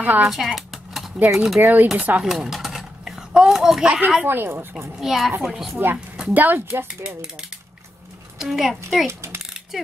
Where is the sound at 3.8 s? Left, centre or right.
Right.